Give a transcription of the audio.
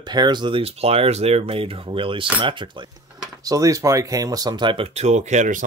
Pairs of these pliers, they're made really symmetrically. So these probably came with some type of toolkit or something.